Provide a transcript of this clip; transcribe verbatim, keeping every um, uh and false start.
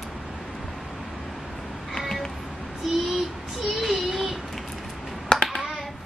F G T F.